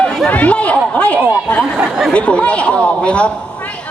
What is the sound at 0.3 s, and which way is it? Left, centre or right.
A man's voice, left.